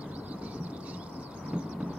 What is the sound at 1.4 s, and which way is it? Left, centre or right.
Thunder, right.